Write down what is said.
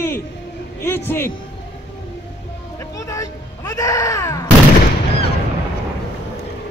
1。鉄砲隊放て。